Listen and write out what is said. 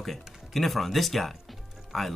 Okay, Ganefron, this guy. I